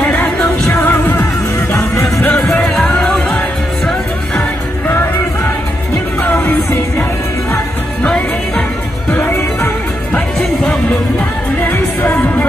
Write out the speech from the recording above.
Đang ngóng trông bao nhà thơ quê áo với xuân anh với những bao lì xì ngày mắt mấy năm tươi vui bánh chưng thơm lừng ngát ngát xuân.